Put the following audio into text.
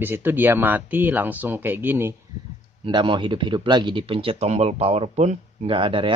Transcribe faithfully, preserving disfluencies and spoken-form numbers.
Habis itu dia mati langsung kayak gini. Nggak mau hidup-hidup lagi, dipencet tombol power pun nggak ada reaksi.